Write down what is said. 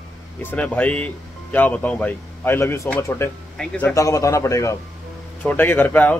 इसने भाई क्या बताऊं भाई, I love you so much छोटे। Thank you. जनता को बताना पड़ेगा। अब छोटे के घर पे आया हूँ।